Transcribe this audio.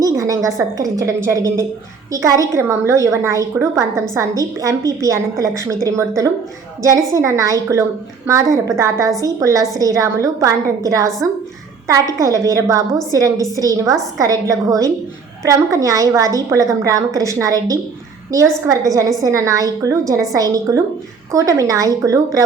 ఘనంగా సత్కరించడం జరిగింది. ఈ కార్యక్రమంలో యువ నాయకుడు పంతం సందీప్, ఎంపీపీ అనంతలక్ష్మి త్రిమూర్తులు, జనసేన నాయకులు మాదారపు తాతాజీ, పుల్లా శ్రీరాములు, పాండ్రంకి రాజు, తాటికాయల వీరబాబు, సిరంగి శ్రీనివాస్, కరెడ్ల గోవింద్, ప్రముఖ న్యాయవాది పులగం రామకృష్ణారెడ్డి, నియోజకవర్గ జనసేన నాయకులు, జన సైనికులు, కూటమి నాయకులు,